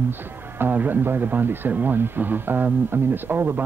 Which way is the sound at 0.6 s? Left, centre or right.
Right.